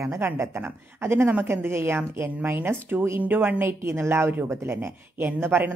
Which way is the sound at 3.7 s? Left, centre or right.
Right.